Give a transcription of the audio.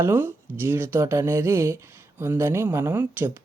జీడి తోట అనేది ఉందని మనం.